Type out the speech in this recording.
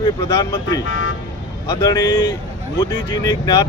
પ્રધાનમંત્રી આદરણીય મોદીજીની જ્ઞાત.